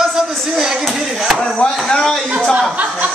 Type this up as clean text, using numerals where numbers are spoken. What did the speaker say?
That's on the ceiling, I can hit it. Wait, what? No, you talk.